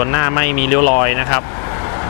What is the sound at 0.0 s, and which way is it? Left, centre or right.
Speech, left.